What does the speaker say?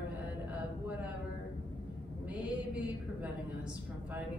Head of whatever may be preventing us from finding